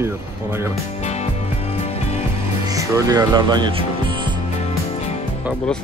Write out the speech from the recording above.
Ona göre. Şöyle yerlerden geçiyoruz. Ha, burası.